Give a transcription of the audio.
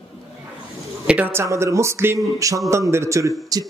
এটা হচ্ছে আমাদের মুসলিম সন্তানদের চরিত্র।